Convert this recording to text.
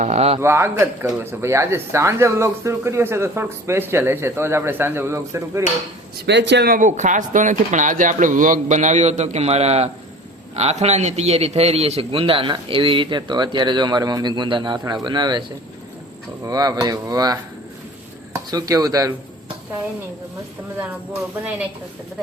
સ્વાગત કરવું છે ભાઈ. આજે સાંજે વ્લોગ શરૂ કર્યો છે તો થોડુંક સ્પેશિયલ હશે તો જ આપણે સાંજે વ્લોગ શરૂ કર્યો. સ્પેશિયલમાં બહુ ખાસ તો નથી, પણ આજે આપણે વ્લોગ બનાવ્યો હતો કે મારા આથણાની તૈયારી થઈ રહી છે ગુંદાના એવી રીતે. તો અત્યારે જો મારા મમ્મી ગુંદાના આથણા બનાવે છે. વાહ ભાઈ વાહ, શું કેવું તારું? કાંઈ નહીં, મસ્ત મજાનો બોળો બનાવી નાખ્યો છે. બધા.